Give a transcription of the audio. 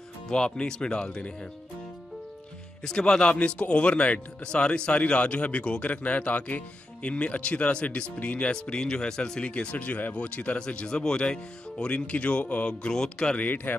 वो आपने इसमें डाल देने हैं। इसके बाद आपने इसको ओवरनाइट सारी सारी रात जो है भिगो के रखना है ताकि इनमें अच्छी तरह से डिस्प्रिन या एस्प्रिन जो है, सैलिसिलिक एसिड जो है वो अच्छी तरह से जज़ब हो जाए और इनकी जो ग्रोथ का रेट है।